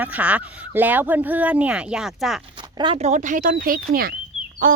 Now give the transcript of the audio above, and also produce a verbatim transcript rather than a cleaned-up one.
นะคะ แล้วเพื่อนๆเนี่ยอยากจะราดรดให้ต้นพริกเนี่ยอ